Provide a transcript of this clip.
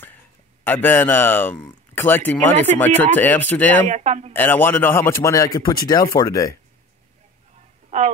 I've been collecting money for my trip to Amsterdam, and I want to know how much money I could put you down for today. Oh,